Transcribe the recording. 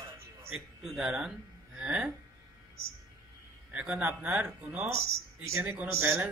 একটু দাঁড়ান। হ্যাঁ, এখন আপনার কোনো এখানে কোনো ব্যালেন্স।